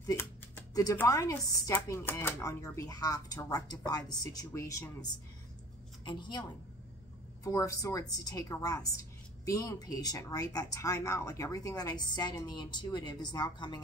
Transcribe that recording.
The divine is stepping in on your behalf to rectify the situations and healing. Four of Swords, to take a rest. Being patient, right? That time out, like everything that I said in the intuitive is now coming.